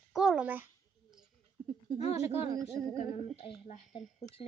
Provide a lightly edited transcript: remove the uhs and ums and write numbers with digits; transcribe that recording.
Kolme. No se karkas se Pokemon, mutta ei lähtenyt. Kuitenkin.